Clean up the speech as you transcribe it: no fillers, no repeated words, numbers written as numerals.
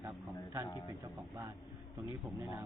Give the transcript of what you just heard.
ครับของท่านที่เป็นเจ้าของบ้าน ตรงนี้ผมในนาม